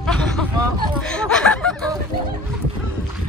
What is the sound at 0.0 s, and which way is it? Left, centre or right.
Vehicle, centre.